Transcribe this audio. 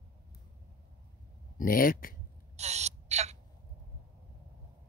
Nick?